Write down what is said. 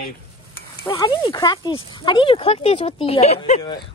Wait, how did you crack these? How did you cook these with the?